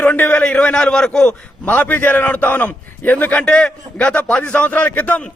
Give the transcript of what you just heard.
2024 వరకు మాఫీ చేయాలని అడుగుతా ఉన్నాం. ఎందుకంటే గత 10 సంవత్సరాల క్రితం